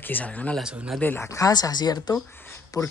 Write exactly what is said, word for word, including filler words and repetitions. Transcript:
Que salgan a las zonas de la casa, ¿cierto? Porque